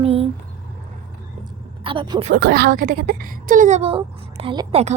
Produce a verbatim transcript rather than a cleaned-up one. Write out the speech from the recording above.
আমি আবার ফুরফুর করে হাওয়া খেতে খেতে চলে যাব। তাহলে দেখা।